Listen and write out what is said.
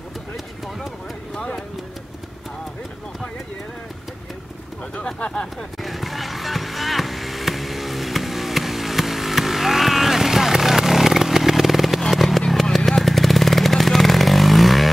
你落得落嚟，你落翻一嘢咧，一嘢。